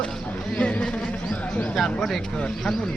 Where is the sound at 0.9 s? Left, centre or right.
Left.